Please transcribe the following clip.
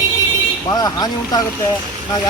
ಭಾಳ ಹಾನಿ ಉಂಟಾಗುತ್ತೆ. ನಾವು.